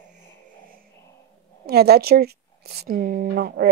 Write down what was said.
Yeah, that shirt's not